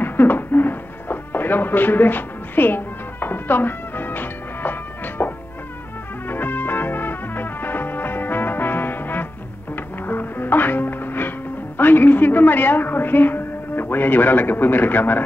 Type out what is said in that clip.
¿Bailamos, Clotilde? Sí. Toma. Ay, ay, me siento mareada, Jorge. Te voy a llevar a la que fue mi recámara.